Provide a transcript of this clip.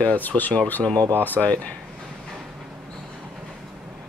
Switching over to the mobile site.